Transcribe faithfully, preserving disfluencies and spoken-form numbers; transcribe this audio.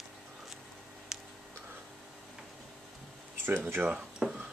Straight in the jar.